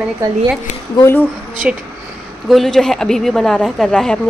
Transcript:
मैंने कर ली है। गोलू शिट, गोलू जो है अभी भी बना रहा है, कर रहा है अपने।